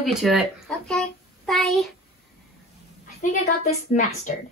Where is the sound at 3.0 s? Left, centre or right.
Left.